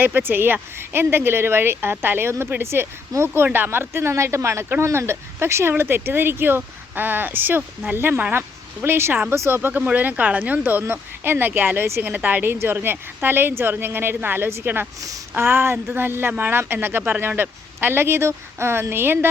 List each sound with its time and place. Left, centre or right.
0.0 s speech: right
9.6 s speech: right
12.0 s speech: right